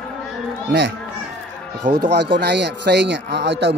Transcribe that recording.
ណែគ្រូទុកឲ្យកូនឯងផ្សេងឲ្យទៅ។